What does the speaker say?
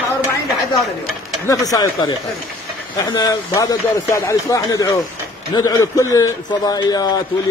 44 لحد هذا اليوم. نفس هاي الطريقة. احنا بهذا الدور أستاذ علي راح ندعو لكل الفضائيات.